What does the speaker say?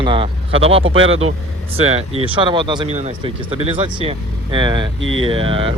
Ходова попереду, це і шарова одна замінена, стойки стабілізації, і